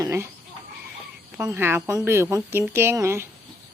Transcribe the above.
เห็นไหม พ้องหาพ้องดื้อพ้องกินเก่งไหม